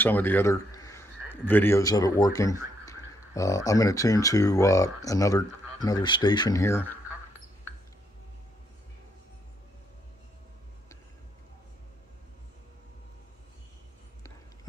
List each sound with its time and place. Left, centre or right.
0.0 s a man's voice: centre